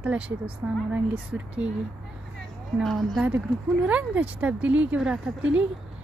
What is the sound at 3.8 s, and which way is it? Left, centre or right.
Speech, centre.